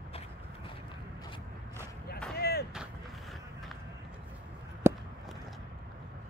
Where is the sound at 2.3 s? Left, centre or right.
Left.